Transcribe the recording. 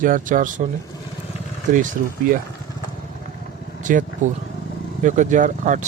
1430 રૂપિયા. જેતપુર 1800.